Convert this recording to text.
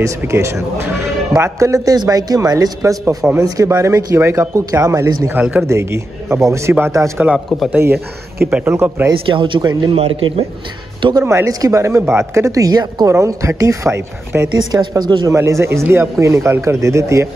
Specification. बात कर लेते हैं इस बाइक की mileage plus performance के बारे में कि ये बाइक आपको क्या माइलेज निकाल कर देगी। अब ऑब्वियसली बात है, आजकल आपको पता ही है कि पेट्रोल का प्राइस क्या हो चुका है इंडियन मार्केट में। तो अगर माइलेज के बारे में बात करें तो ये आपको अराउंड 35 के आसपास का जो माइलेज है इजीली आपको ये निकाल कर दे देती है।